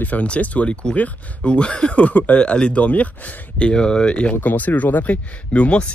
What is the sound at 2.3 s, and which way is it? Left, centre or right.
Speech, left.